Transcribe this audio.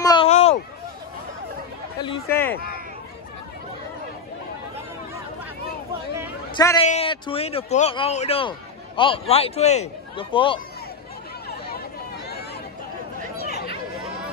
On, ho. Hell you saying? Tell that ass twin, the fuck wrong with them? Oh, right twin, the fuck?